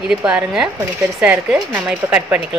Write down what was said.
இது பாருங்கள், கொஞ்சம் பெருசாக இருக்குது. நம்ம இப்போ கட் பண்ணிக்கலாம்.